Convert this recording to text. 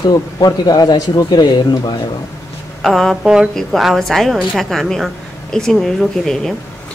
त्यो पड्केको आवाज आएपछि रोकेर हेर्नुभयो? पड्केको आवाज आयो अनि ठ्याक्क हामी एकछिन रोकेर हेऱ्यौँ।